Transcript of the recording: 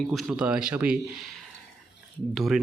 উষ্ণতা হিসাবে ধরে।